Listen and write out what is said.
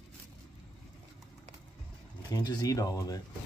You can't just eat all of it.